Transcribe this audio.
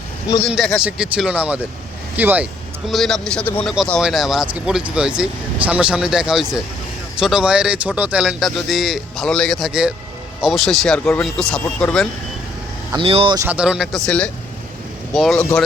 কোনোদিন দেখা সাক্ষাৎ ছিল না আমাদের। কি ভাই, কোনোদিন আপনার সাথে ফোনে কথা হয় না আমার, আজকে পরিচিত হয়েছি, সামনাসামনি দেখা হয়েছে। ছোট ভাইয়ের এই ছোট চ্যানেলটা যদি ভালো লেগে থাকে অবশ্যই শেয়ার করবেন, একটু সাপোর্ট করবেন। আমিও সাধারণ একটা ছেলে, বড় ঘরে।